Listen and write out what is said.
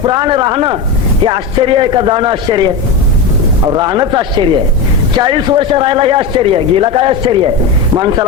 प्राण राहणं हे आश्चर्य आहे का जाणं आश्चर्य आहे? अहो, राहणंच आश्चर्य आहे. 40 वर्ष राहायला हे आश्चर्य आहे, गेला काय आश्चर्य आहे माणसाला.